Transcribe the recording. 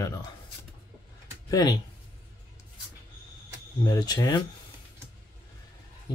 Penny. Medicham.